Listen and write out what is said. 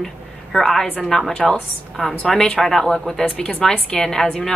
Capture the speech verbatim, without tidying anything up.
her eyes and not much else. Um, so I may try that look with this because my skin, as you know,